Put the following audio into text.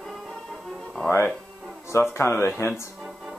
Alright, so that's kind of a hint.